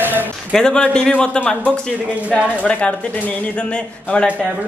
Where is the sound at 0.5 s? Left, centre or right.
Centre.